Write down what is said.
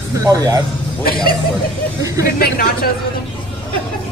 Oh yeah, it's completely out of You could make nachos with them.